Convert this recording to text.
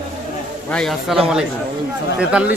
ভাই আসসালামু আলাইকুম। 43।